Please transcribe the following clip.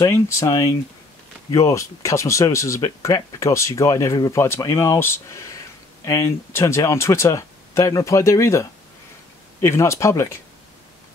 Saying your customer service is a bit crap because your guy never replied to my emails, and turns out on Twitter they haven't replied there either, even though it's public.